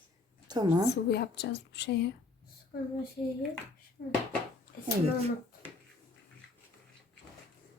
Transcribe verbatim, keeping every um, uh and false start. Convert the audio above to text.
Tamam. Sıvı yapacağız bu şeyi. Sonra şeyi şunu. İsmini Evet. unuttum.